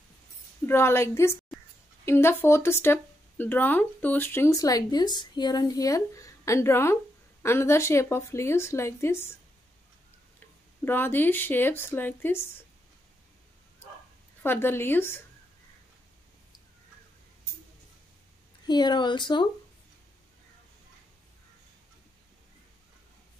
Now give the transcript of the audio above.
Draw like this. In the fourth step, draw two strings like this, here and here, and draw another shape of leaves like this. Draw these shapes like this for the leaves. Here also.